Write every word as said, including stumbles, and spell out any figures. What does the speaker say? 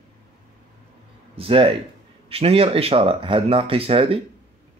زائد شنو هي الإشارة؟ هاد ناقص هادي.